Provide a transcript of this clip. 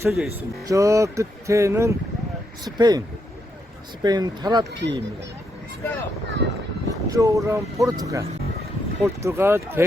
펼쳐져 있습니다. 저 끝에는 스페인 타라피입니다. 이쪽으로는 포르투갈.